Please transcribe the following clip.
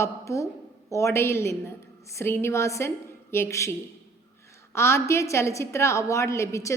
പപ്പു ഓടയിൽ നിന്ന്, ശ്രീനിവാസൻ യക്ഷി. ആദ്യ ചലച്ചിത്ര അവാർഡ് ലഭിച്ച